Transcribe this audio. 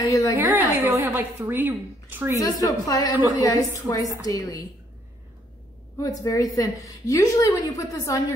Apparently they only have like 3 trees. It says to apply under the eyes twice daily. Oh, it's very thin. Usually when you put this on, you're